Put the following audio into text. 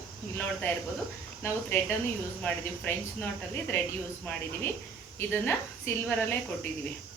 ಇಲ್ಲಿ ನೋಡ್ತಾ ಇರ್ಬೋದು, ನಾವು ಥ್ರೆಡನ್ನು ಯೂಸ್ ಮಾಡಿದ್ದೀವಿ. ಫ್ರೆಂಚ್ ನಾಟಲ್ಲಿ ಥ್ರೆಡ್ ಯೂಸ್ ಮಾಡಿದ್ದೀವಿ. ಇದನ್ನು ಸಿಲ್ವರಲ್ಲೇ ಕೊಟ್ಟಿದ್ದೀವಿ.